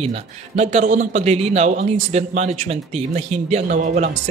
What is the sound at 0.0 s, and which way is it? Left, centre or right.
A man's voice, right.